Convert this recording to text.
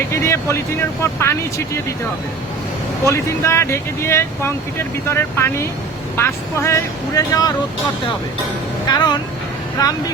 ঢেকে দিয়ে পলিথিনের উপর পানি ছিটিয়ে দিতে হবে। পলিথিন দ্বারা ঢেকে দিয়ে কংক্রিটের ভিতরের পানি বাষ্প হয়ে উড়ে যাওয়া রোধ করতে হবে, কারণ প্রারম্ভিক।